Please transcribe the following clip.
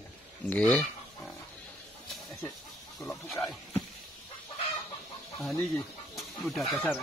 Nggih. Sik, kula buka. Nah, niki mudah dasar.